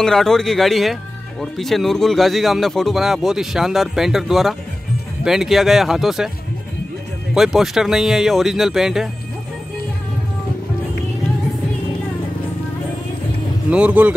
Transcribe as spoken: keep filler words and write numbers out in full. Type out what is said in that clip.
राठौड़ की गाड़ी है और पीछे नूरगुल गाजी का हमने फोटो बनाया, बहुत ही शानदार पेंटर द्वारा पेंट किया गया हाथों से। कोई पोस्टर नहीं है, ये ओरिजिनल पेंट है। नूरगुल।